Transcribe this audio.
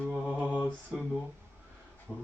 Ясно.